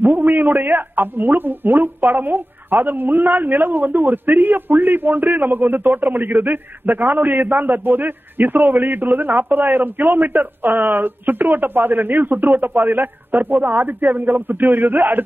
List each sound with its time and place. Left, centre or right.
0.0 s a man's voice: right